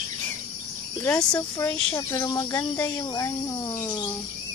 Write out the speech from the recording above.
Grasshopper siya, pero maganda yung ano.